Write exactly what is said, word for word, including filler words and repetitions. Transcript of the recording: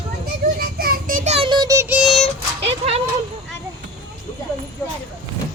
ए, थांब थांब.